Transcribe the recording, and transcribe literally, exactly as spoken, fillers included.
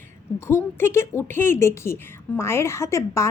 ঘুম থেকে উঠেই দেখি মায়ের হাতে।